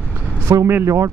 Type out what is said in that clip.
Foi o melhor.